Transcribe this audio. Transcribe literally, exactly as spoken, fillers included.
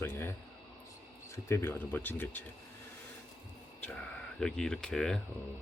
색대비가 아주 멋진 개체. 자, 여기 이렇게 어,